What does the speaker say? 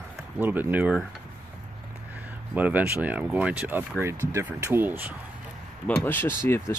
A little bit newer, but eventually I'm going to upgrade to different tools. But let's just see if this